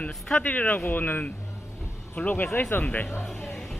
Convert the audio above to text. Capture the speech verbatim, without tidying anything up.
스타딜이라고는 블로그에 써 있었는데.